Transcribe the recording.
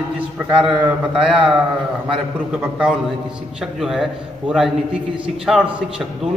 जिस प्रकार बताया हमारे पूर्व के वक्ताओं ने कि शिक्षक जो है वो राजनीति की, शिक्षा और शिक्षक दोनों।